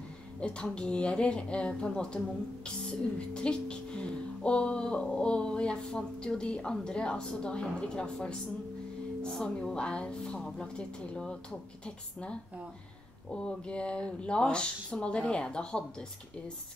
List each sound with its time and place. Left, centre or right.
0.4 s a woman's voice: left